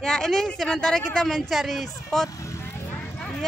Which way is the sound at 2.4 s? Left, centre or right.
Left.